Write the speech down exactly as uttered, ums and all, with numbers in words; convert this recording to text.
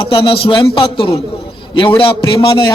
हातानं स्वयंपाक करून एवढ्या प्रेमानं.